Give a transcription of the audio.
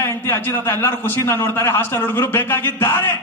ಹೆಂಡತಿ, ಅಜ್ಜಿ, ತಾತ ಎಲ್ಲರೂ ಖುಷಿಯಿಂದ ನೋಡ್ತಾರೆ. ಹಾಸ್ಟೆಲ್ ಹುಡುಗರು ಬೇಕಾಗಿದ್ದಾರೆ.